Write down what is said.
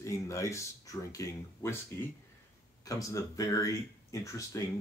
A nice drinking whiskey. Comes in a very interesting